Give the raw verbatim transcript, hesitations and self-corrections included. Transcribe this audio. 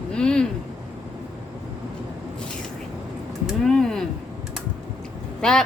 อืม อืม แซ่บ.